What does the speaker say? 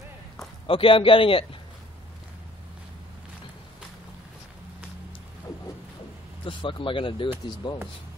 Okay, I'm getting it. What the fuck am I gonna do with these balls?